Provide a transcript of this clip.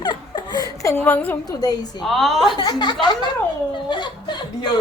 생방송 today식. 아, 진짜 싫어. 리얼.